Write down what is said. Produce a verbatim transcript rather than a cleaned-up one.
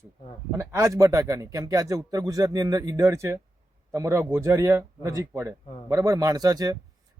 હા. અને આ જ બટાકાની, કેમ કે આજે ઉત્તર ગુજરાતની અંદર ઈડર છે, તમારો ગોઝારિયા નજીક પડે, હા. બરાબર, માણસા છે.